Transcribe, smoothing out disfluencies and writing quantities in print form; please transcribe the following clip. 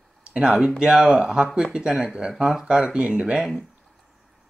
එහෙනම් අවිද්‍යාව අහක් වෙච්ච තැනක සංස්කාර තියෙන්න බෑනේ.